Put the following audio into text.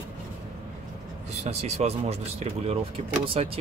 Здесь у нас есть возможность регулировки по высоте.